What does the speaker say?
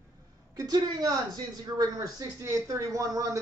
Continuing on, CNC Group break number 6831, run to